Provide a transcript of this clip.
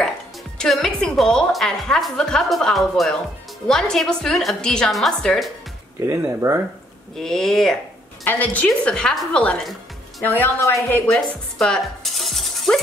To a mixing bowl, add half of a cup of olive oil, 1 tablespoon of Dijon mustard. Get in there, bro. Yeah. And the juice of half of a lemon. Now we all know I hate whisks, but whisk.